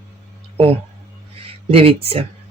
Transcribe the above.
О, дивіться.